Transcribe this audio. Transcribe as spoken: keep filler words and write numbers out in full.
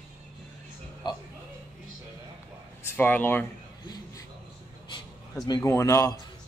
Uh, this fire alarm has been going off.